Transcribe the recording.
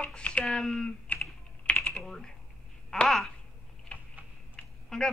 Luxembourg. Ah. I'm gonna